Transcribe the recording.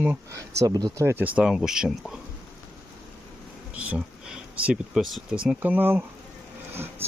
Це буде третє, ставимо вощинку. Все. Всі підписуйтесь на канал.